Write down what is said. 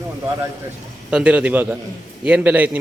ಒಂದು ವಾರ ಆಯ್ತು ಅಷ್ಟೇ. ತಂದಿರೋದು ಇವಾಗ. ಏನು ಬೆಲೆ ಆಯ್ತು?